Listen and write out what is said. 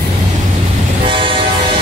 (no speech)